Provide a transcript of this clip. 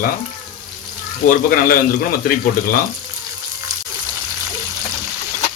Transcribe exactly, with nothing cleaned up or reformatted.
ஒரு பக்கம் நல்லா வெந்திருக்கும், நம்ம திருப்பி போட்டுக்கலாம்.